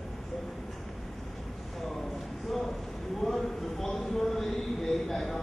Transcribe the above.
So before this, you were a very varied background.